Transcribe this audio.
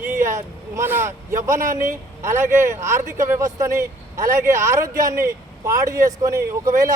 ఈ మన యవ్వనాన్ని, అలాగే ఆర్థిక వ్యవస్థని, అలాగే ఆరోగ్యాన్ని పాడు చేసుకొని ఒకవేళ.